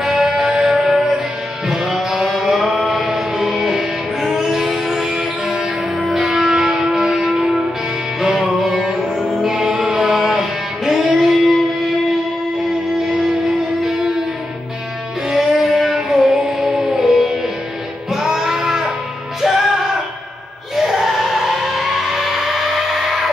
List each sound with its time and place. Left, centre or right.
0.0 s music: centre
2.2 s music: centre
2.9 s chant: centre
3.4 s music: centre
6.0 s church bell: centre
6.4 s music: centre
13.8 s music: centre
15.3 s music: centre